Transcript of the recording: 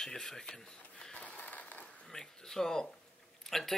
See if I can make this. So I take